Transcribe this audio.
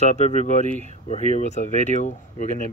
What's up everybody, we're here with a video. We're going to